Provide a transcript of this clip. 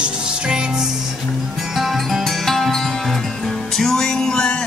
Streets to England.